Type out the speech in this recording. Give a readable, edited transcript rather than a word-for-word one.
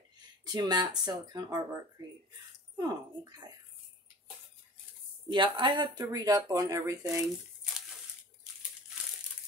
To matte silicone artwork create. Oh, okay. Yeah, I have to read up on everything.